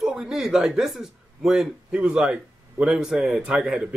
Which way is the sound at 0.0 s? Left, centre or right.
Centre.